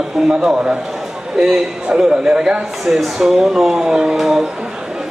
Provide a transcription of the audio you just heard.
Pumadora. E allora le ragazze sono.